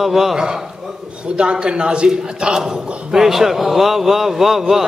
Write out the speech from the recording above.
वाह। खुदा का नाजिल अताब होगा। बेशक, वाह वाह वाह वाह।